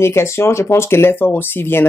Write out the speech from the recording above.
Communication, je pense que l'effort aussi viendra.